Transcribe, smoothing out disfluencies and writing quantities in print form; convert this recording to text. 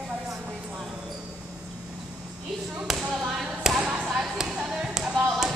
Everybody on the baseline. Each group is gonna line up side by side to each other about like.